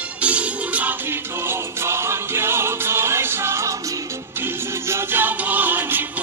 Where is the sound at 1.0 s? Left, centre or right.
Right.